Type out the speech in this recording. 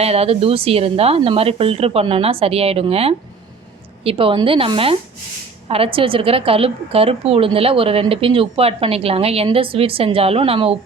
ஏதாவது தூசி இருந்தால் இந்த மாதிரி ஃபில்ட்ரு பண்ணோன்னா சரியாயிடுங்க. இப்போ வந்து நம்ம அரைச்சி வச்சுருக்கிற கருப்பு உளுந்தில் ஒரு 2 பிஞ்சு உப்பு ஆட் பண்ணிக்கலாங்க. எந்த ஸ்வீட் செஞ்சாலும் நம்ம உப்பு.